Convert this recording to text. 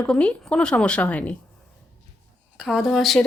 এরকমই কোনো সমস্যা হয়নি। খাওয়া দাওয়া সেরে।